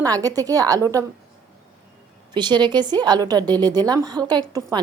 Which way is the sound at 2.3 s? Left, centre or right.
Centre.